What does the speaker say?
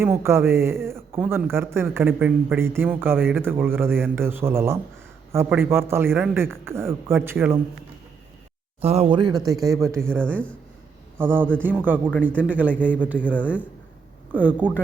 திமுகவே குமுதன் கருத்து கணிப்பின்படி திமுகவை எடுத்துக்கொள்கிறது என்று சொல்லலாம். அப்படி பார்த்தால் இரண்டு கட்சிகளும் தலா ஒரு இடத்தை கைப்பற்றுகிறது. அதாவது திமுக கூட்டணி திண்டுக்கலை கைப்பற்றுகிறது. கூட்டணி.